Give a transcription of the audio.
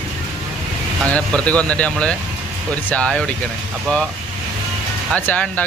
അങ്ങനെ ഇപ്പുറത്തേക്ക് വന്നിട്ട് നമ്മൾ ഒരു ചായ കുടിക്കണേ. അപ്പോൾ ആ ചായ ഉണ്ടാ.